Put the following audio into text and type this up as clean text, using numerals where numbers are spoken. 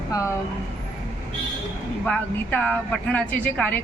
गीता पठणाचे जे कार्य.